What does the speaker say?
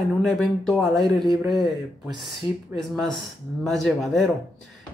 En un evento al aire libre, pues sí es más llevadero.